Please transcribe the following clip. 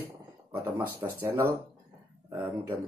Kepada Mas Bas Channel. Mudah-mudahan.